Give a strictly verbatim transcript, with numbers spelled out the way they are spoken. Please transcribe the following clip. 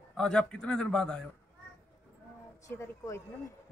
आज आप कितने दिन बाद आए हो? छः तारीख को आई थी ना मैं।